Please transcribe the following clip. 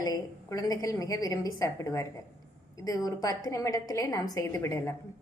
குழந்தைகள் மிக விரும்பி சாப்பிடுவார்கள். இது ஒரு 10 நிமிடத்திலே நாம் செய்து விடலாம்.